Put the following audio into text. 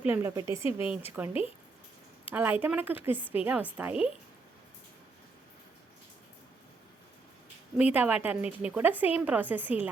ఫ్లేమ్లో పెట్టేసి వేయించుకోండి. అలా అయితే మనకు క్రిస్పీగా వస్తాయి. మిగతా వాటన్నిటిని కూడా సేమ్ ప్రాసెస్ ఇలా.